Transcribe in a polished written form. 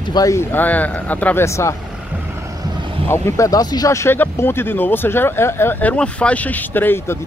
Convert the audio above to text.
Vai atravessar algum pedaço e já chega a ponte de novo, ou seja, era uma faixa estreita de